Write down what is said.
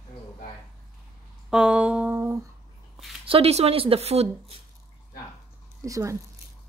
It will die. Oh. So this one is the food. Yeah. This one.